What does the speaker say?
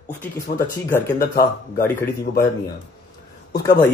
उसकी किस्मत अच्छी, घर के अंदर था, गाड़ी खड़ी थी, वो बाहर नहीं आया। उसका भाई।